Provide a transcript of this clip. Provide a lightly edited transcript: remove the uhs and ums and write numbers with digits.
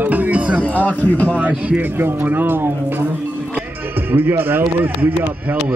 We need some Occupy shit going on. We got Elvis, we got Pelvis.